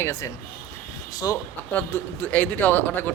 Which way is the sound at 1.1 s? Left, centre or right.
Left.